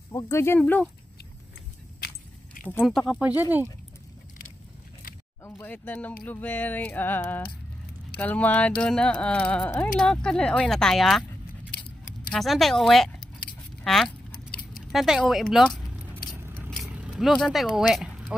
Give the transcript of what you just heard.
Huwag ka dyan, Blue. Pupunta ka pa dyan eh. Ang bait na ng blueberry, ah. Kalmado na, ah. Ay, lakad na. Uwi na tayo, ah? Ha, saan tayo uwi? Ha? Saan tayo uwi, Blue? Blue, saan tayo uwi?